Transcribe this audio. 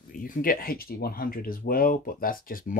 You can get HD100 as well, but that's just